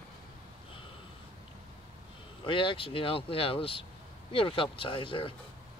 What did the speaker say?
Oh yeah, actually, you know, yeah, it was, we had a couple ties there.